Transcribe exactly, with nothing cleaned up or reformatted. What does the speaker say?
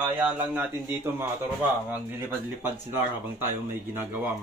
Hayaan lang natin dito mga tropa, maglilipad-lipad sila habang tayo may ginagawa.